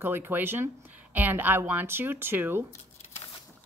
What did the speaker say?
Equation, and I want you to